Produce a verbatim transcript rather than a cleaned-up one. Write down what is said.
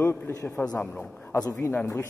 Löbliche Versammlung, also wie in einem richtigen.